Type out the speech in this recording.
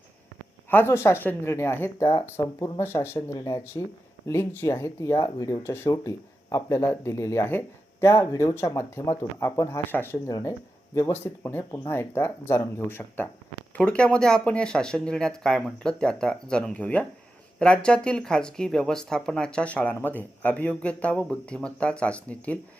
हा जो शासन निर्णय आहे, त्या संपूर्ण शासन निर्णयाची लिंक जी आहे ती या व्हिडिओच्या शेवटी आपल्याला दिलेली आहे. त्या व्हिडिओच्या माध्यमातून आपण हा शासन निर्णय व्यवस्थितपणे पुन्हा एकदा जाणून घेऊ शकता. थोडक्यामध्ये आपण या शासन निर्णयात काय म्हटलं ते आता जाणून घेऊया. राज्यातील खाजगी व्यवस्थापनाच्या शाळांमध्ये अभियोग्यता व बुद्धिमत्ता चाचणीतील.